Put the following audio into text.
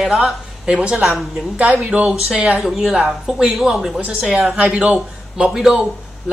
Đó thì mình sẽ làm những cái video share, ví dụ như là Phúc Yên đúng không, thì mình sẽ share hai video, một video.